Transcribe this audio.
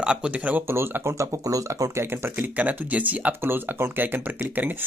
आपको दिख रहा होगा क्लोज अकाउंट, तो आपको क्लोज अकाउंट के आइकन पर क्लिक करना है। तो जैसे ही आप क्लोज अकाउंट के आइकन पर क्लिक करेंगे